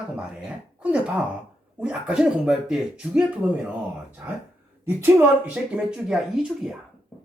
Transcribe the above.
말해. 근데 봐. 우리 아까 전에 공부할 때 주기율표 보면은, 자, 리튬은 이 새끼 몇 주기야? 2주기야.